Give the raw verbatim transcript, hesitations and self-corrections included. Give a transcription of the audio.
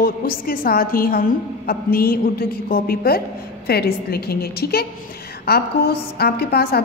और उसके साथ ही हम अपनी उर्दू की कॉपी पर फ़हरिस्त लिखेंगे। ठीक है, आपको आपके पास।